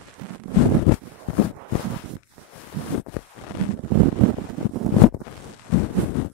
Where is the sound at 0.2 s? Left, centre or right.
Right.